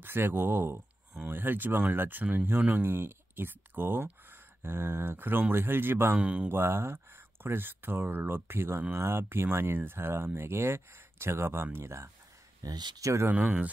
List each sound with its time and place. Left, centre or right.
0.0 s speech: right
6.1 s speech: centre
6.5 s speech: right
12.6 s speech: right
13.0 s speech: right
13.3 s speech: right